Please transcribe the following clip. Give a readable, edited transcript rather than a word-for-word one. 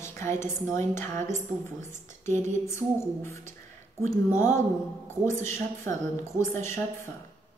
Des neuen Tages bewusst, der dir zuruft: Guten Morgen, große Schöpferin, großer Schöpfer.